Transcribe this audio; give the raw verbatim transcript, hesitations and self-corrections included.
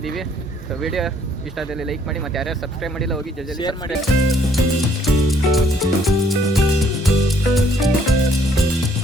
ಇದ್ದೀವಿ. So video ಇಷ್ಟ ಆದಲ್ಲಿ ಲೈಕ್ ಮಾಡಿ ಮತ್ತು ಯಾರ್ಯಾರು ಸಬ್ಸ್ಕ್ರೈಬ್ ಮಾಡಿಲ್ಲ ಹೋಗಿ ಜಲ್ದಿ ಶೇರ್ ಮಾಡಿ.